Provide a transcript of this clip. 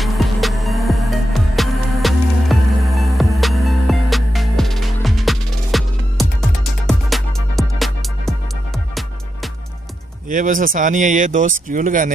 ये बस आसानी है, ये दो स्क्रू लगाने।